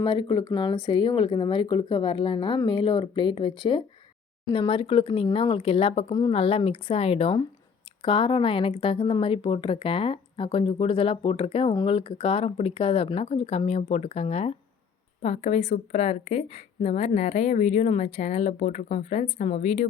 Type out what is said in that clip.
மாதிரி குலுக்குனாலும் சரி, உங்களுக்கு இந்த மாதிரி குலுக்க வரலன்னா மேலே ஒரு பிளேட் வச்சு இந்த மாதிரி குலுக்குனிங்கன்னா உங்களுக்கு எல்லா பக்கமும் நல்லா மிக்ஸ் ஆகிடும். காரம் நான் எனக்கு தகுந்த மாதிரி போட்டிருக்கேன். நான் கொஞ்சம் கூடுதலாக போட்டிருக்கேன். உங்களுக்கு காரம் பிடிக்காது அப்படின்னா கொஞ்சம் கம்மியாக போட்டுக்கோங்க. பார்க்கவே சூப்பராக இருக்குது. இந்த மாதிரி நிறைய வீடியோ நம்ம சேனலில் போட்டிருக்கோம் ஃப்ரெண்ட்ஸ். நம்ம வீடியோ.